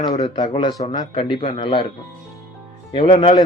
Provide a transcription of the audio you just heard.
ஒரு தகவலை சொன்னால் கண்டிப்பாக நல்லா இருக்கும். எவ்வளோ நாள்?